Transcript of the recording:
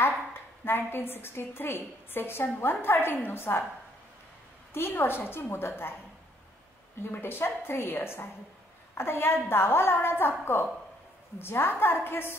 Act 1963 section 113नुसार 3 वर्षाची मुदत आहे, लिमिटेशन 3 इयर्स आहे. आता या दावा लावण्याचा हक्क ज्या तारखेस.